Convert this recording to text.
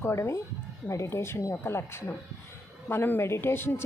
Meditation యొక్క లక్షణం. మనం మెడిటేషన్.